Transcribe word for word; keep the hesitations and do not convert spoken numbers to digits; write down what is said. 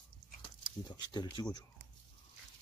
이 낚싯대를 찍어줘.